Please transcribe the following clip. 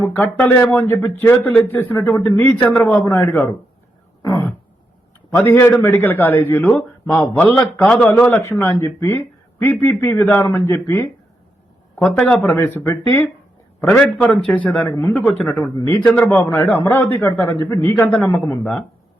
కట్టలేము అని చెప్పి చేతులు ఎత్తేసినటువంటి నీ చంద్రబాబు నాయుడు గారు 17 మెడికల్ కాలేజీలు మా వల్ల కాదు అలో లక్ష్మణ అని చెప్పి పీపీపీ విధానం అని చెప్పి కొత్తగా ప్రవేశపెట్టి ప్రైవేట్ పరం చేసేదానికి ముందుకు వచ్చినటువంటి నీ చంద్రబాబు నాయుడు అమరావతి కడతాడని చెప్పి నీకంత నమ్మకం ఉందా?